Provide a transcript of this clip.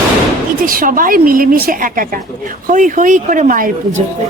এই যে সবাই মিলেমিশে একাকার, হই হই করে মায়ের পুজো।